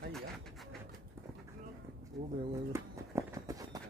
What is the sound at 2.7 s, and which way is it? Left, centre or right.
Horse, centre.